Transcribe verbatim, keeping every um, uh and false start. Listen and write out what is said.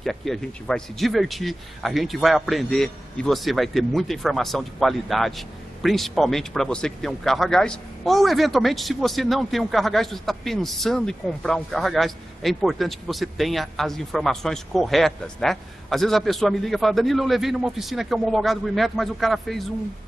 Que aqui a gente vai se divertir, a gente vai aprender e você vai ter muita informação de qualidade, principalmente para você que tem um carro a gás, ou eventualmente se você não tem um carro a gás, se você está pensando em comprar um carro a gás, é importante que você tenha as informações corretas, né? Às vezes a pessoa me liga e fala: Danilo, eu levei numa oficina que é homologado por Inmetro, mas o cara fez um